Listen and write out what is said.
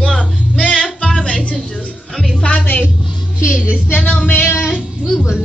One man, 5A teachers. I mean 5A kids just stand up, man. We was.